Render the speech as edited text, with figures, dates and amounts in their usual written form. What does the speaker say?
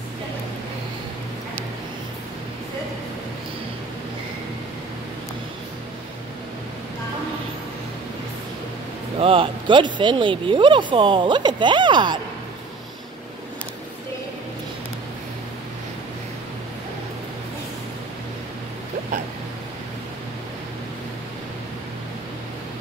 Good. Good, Finley. Beautiful. Look at that. Good.